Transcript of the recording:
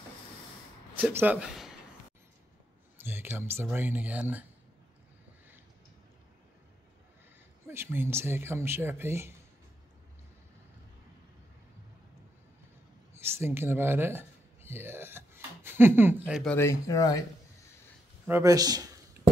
Tips up. Here comes the rain again, which means here comes Sherpy. He's thinking about it. Yeah. Hey buddy, you're right. Rubbish.